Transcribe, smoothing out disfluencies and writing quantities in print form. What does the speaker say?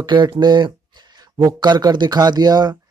Cat ने वो कर कर दिखा दिया।